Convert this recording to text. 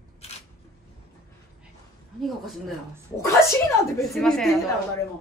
何がおかしいんだよ。おかしいなんて別に言ってねえだろ、誰も。